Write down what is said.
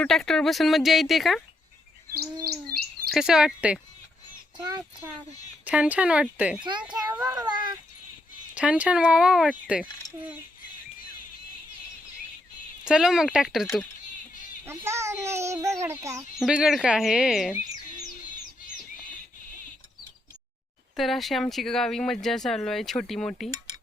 Tractor बसून मज्जा येते का? कसं वाटतंय? छान छान. छान छान वाटतंय. छान छान बाबा. छान छान वा वा वाटतंय. चलो मग ट्रॅक्टर तू. आता नाही बिघड काय? बिघड का आहे? तर अशी आमची गावी मज्जा चालू आहे छोटी मोठी.